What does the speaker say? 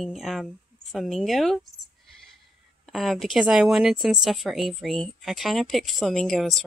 Flamingos because I wanted some stuff for Avery. I kind of picked flamingos for